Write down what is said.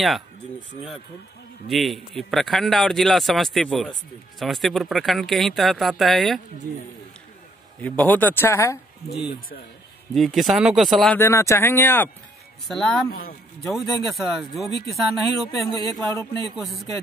जी, ये प्रखंड और जिला समस्तीपुर, समस्तीपुर प्रखंड के ही तहत आता है ये। जी, ये बहुत अच्छा है। जी जी, किसानों को सलाह देना चाहेंगे आप? सलाह जरूर देंगे सर। जो भी किसान नहीं रोपे होंगे एक बार रोपने की कोशिश करें।